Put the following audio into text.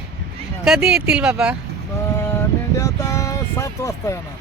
कधी येतील बाबा? मेंढ्या आता 7 वाजता येणार.